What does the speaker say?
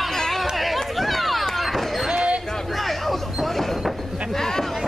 What's wrong? Hey, that was a funny.